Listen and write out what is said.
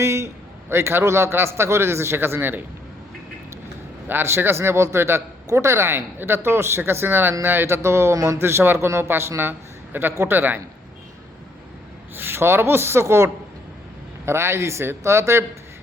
ওই খায়রুল হক রাস্তা করে দিয়েছে শেখ হাসিনারে। আর শেখ হাসিনা বলতো এটা কোর্টের আইন, এটা তো শেখ হাসিনার আইন না, এটা তো মন্ত্রিসভার কোনো পাশ না, এটা কোর্টের আইন। সর্বোচ্চ কোর্ট রায় দিছে, তাতে।